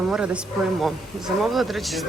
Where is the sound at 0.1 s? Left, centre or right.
Centre.